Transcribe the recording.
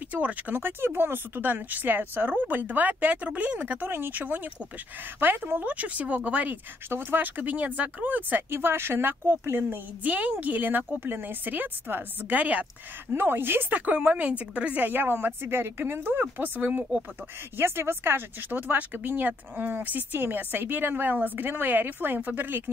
Пятерочка. Ну какие бонусы туда начисляются? Рубль, 2, 5 рублей, на которые ничего не купишь. Поэтому лучше всего говорить, что вот ваш кабинет закроется, и ваши накопленные деньги или накопленные средства сгорят. Но есть такой моментик, друзья, я вам от себя рекомендую по своему опыту. Если вы скажете, что вот ваш кабинет в системе Siberian Wellness, Greenway, Oriflame, Faberlic.